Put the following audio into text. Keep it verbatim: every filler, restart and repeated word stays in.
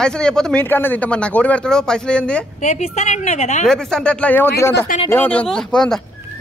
పైసలు చెప్పితే మీ ఇంటికన్నా తింటా. మరి నాకు ఓడి పెడతాడు పైసలు ఏంది? రేపు ఇస్తానంటున్నావు కదా. రేపు ఇస్తా అంటే ఎట్లా? ఏమొద్దు కదా, ఏమొద్దు పోందా.